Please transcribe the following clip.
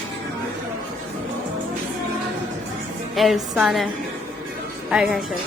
Efsane. Arkadaşlar.